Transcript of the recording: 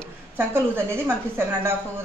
చంక లూజ్ అనేది మనకి 7.5.